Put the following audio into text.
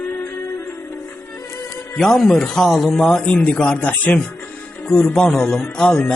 Yanmır halıma indi qardaşım, qurban olum al.